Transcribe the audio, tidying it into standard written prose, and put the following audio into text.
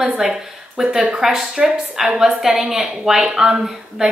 Was like with the Crush strips, I was getting it white on